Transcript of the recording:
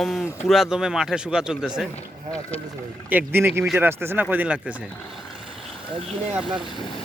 পুরা দমে মাঠে শুকা চলতেছে। হ্যাঁ, চলতেছে ভাই। একদিনে কি মিটার আসতেছে না কয়দিন লাগতেছে? একদিনে আপনার।